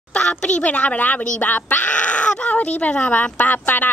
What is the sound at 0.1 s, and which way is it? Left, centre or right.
A woman's voice, centre.